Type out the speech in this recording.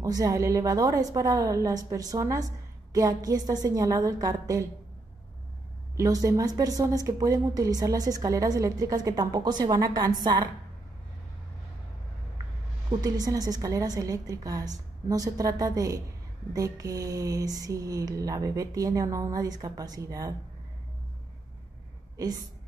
O sea, el elevador es para las personas que aquí está señalado el cartel. Los demás personas que pueden utilizar las escaleras eléctricas, que tampoco se van a cansar, utilicen las escaleras eléctricas. No se trata de que si la bebé tiene o no una discapacidad. Es